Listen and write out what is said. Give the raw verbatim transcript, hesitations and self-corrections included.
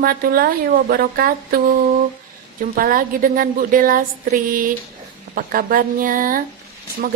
Warahmatullahi wabarakatuh. Jumpa lagi dengan Bu Delastri. Apa kabarnya? Semoga